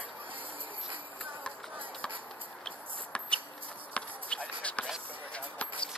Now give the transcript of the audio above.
I just heard Durant's over.